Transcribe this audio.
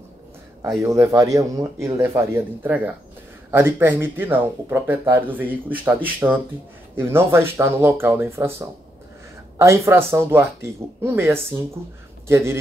Aí eu levaria uma e ele levaria de entregar. A de permitir não, o proprietário do veículo está distante, ele não vai estar no local da infração. A infração do artigo 165, que é